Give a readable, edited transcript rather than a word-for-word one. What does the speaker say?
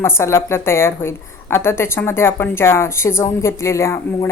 मसाला आपला तयार होईल. आता त्याच्यामध्ये आपण ज्या शिजवून घेतलेल्या मुंगण्या.